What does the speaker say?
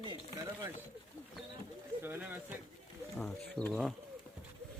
Karabaş. Söylemesek Evet, şurada.